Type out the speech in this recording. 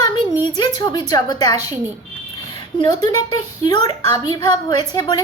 আমি নিজে ছবির জগতে আসিনি, নতুন একটা হিরোর আবির্ভাব হয়েছে বলে।